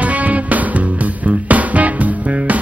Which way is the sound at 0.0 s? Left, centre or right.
Right.